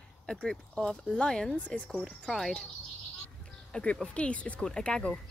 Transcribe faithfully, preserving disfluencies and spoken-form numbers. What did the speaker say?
A group of lions is called a pride. A group of geese is called a gaggle.